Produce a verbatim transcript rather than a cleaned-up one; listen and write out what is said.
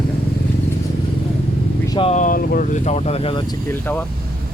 বিশাল বড় যে টাওয়ারটা দেখা যাচ্ছে, কেল টাওয়ার।